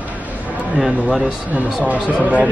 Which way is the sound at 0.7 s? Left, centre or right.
Centre.